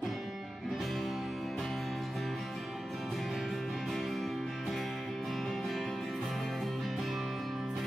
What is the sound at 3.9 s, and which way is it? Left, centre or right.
Music, centre.